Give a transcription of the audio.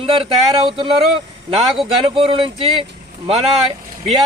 అందరు తయారవుతున్నారు. నాకు గణపూరు నుంచి మన బిఆర్.